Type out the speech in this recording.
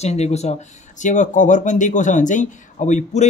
दिएको छ, अब कभर पनि दिएको छ भने चाहिँ अब यो पुरै।